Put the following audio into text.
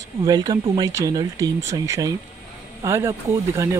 Welcome to my channel team sunshine. आज आपको दिखाने